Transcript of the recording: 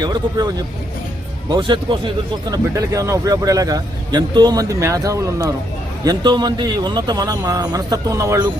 ఎవరికి ఉపయోగం చెప్పు? భవిష్యత్తు కోసం ఎదురు చూస్తున్న బిడ్డలకి ఏమైనా ఉపయోగపడేలాగా ఎంతోమంది మేధావులు ఉన్నారు, ఎంతోమంది ఉన్నత మనస్తత్వం ఉన్న వాళ్ళు.